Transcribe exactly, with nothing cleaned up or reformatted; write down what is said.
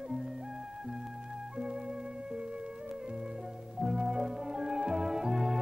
(no speech)